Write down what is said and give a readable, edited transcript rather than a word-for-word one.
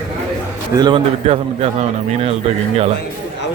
இதில் வந்து வித்தியாசம் வித்தியாசமான மீன்கள் இருக்குது இங்கால.